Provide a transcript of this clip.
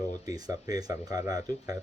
Sabbe saṅkhārā dukkhāti.